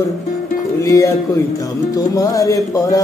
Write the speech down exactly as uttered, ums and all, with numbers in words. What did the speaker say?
খুলিয়া কইতাম তোমারে পরা।